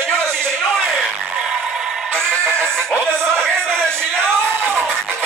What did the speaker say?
Señoras y señores, ¿dónde está la gente de Chilao?